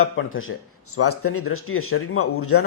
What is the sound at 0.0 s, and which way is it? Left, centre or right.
Speech, left.